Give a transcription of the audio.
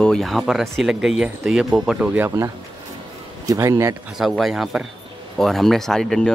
तो यहाँ पर रस्सी लग गई है, तो ये पोपट हो गया अपना कि भाई नेट फंसा हुआ है यहाँ पर, और हमने सारी डंडियों।